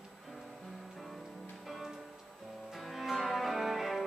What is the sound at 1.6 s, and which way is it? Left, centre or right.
Music, centre.